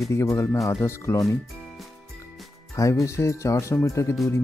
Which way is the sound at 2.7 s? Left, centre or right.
Left.